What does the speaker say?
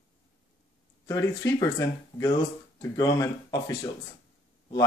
33% goes to government officials.